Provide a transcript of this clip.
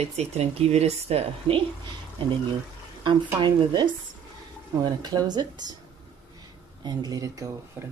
Etc. And give it a stir, ne? And then I'm fine with this. I'm going to close it and let it go for a